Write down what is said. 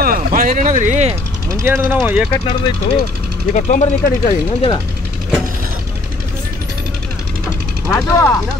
ಭಾಳ ಹೈರಾಣದ್ರಿ. ಮುಂಜಾನೆ ನಾವು ಏಕಟ್ ನಡೆದೈತು. ಈ ಕಡೆ ತೊಂಬರ್ರಿ, ಈ ಕಡೆ ಈ ಕಡೆ ಇನ್ನೊಂದು ಜನ. ರಾಜು.